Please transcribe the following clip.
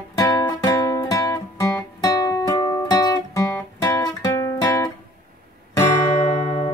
(no speech)